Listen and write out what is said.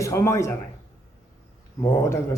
소망이잖아요. 모든.